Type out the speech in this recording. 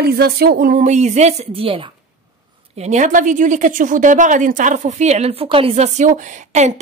Focalisation والمميزات ديالها. يعني هاد la vidéo اللي كتشوفوا دابا غادي نتعرفوا فيه على ال focalisation.